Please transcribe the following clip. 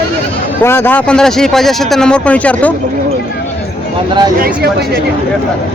कोणा 10-15 शेळी पाहिजे असेल तर नंबर पण विचारतो. 15, 20, 25.